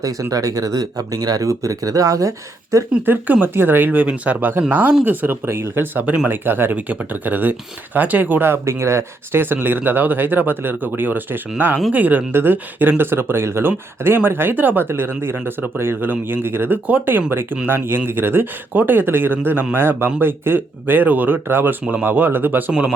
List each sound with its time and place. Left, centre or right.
0.0 s speech: right
3.1 s speech: right